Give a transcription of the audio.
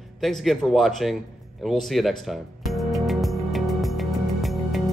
Thanks again for watching, and we'll see you next time.